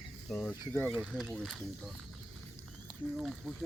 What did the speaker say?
시작을 해 보겠습니다. 지금 보시.